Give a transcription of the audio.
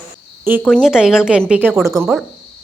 ഈ കുഞ്ഞു തൈകൾക്ക് NPK കൊടുക്കുമ്പോൾ